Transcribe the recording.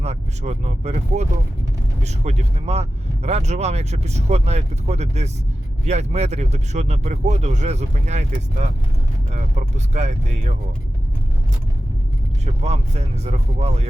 Знак пішохідного переходу, пішоходів нема. Раджу вам, якщо пішохід навіть підходить десь 5 метрів до пішохідного переходу, вже зупиняйтесь та пропускайте його, щоб вам це не зарахувало.